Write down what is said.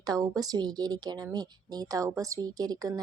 തൗബ സ്വീകരിക്കണമേ. നീ തൗബ സ്വീകരിക്കുന്ന.